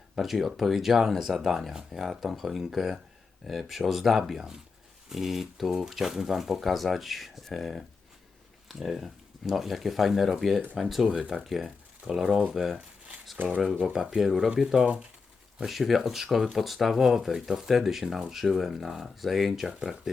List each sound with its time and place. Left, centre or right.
0.2 s speech: centre
13.4 s speech: right
13.9 s speech: centre